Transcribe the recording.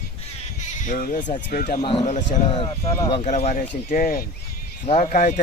ఎవరో చచ్చిపోయి మంగళ చాలా వంకల వారేసింటే కాగితం.